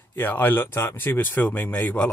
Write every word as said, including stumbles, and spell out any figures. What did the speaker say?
Yeah, I looked up and she was filming me while